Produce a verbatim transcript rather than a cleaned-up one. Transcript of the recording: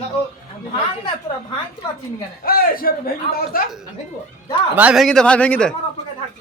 ভাঙ না, তোরা ভাঙতে পারছিস না কেন? এই সেটা ভেঙে দাও তো। ভাই ভেঙে দে, ভাই ভেঙে দে। আমার অপেক্ষায় থাকছি।